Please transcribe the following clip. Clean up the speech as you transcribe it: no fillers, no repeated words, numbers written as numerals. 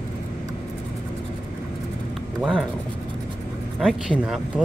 Wow. I cannot